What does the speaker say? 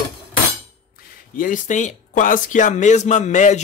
E eles têm quase que a mesma média.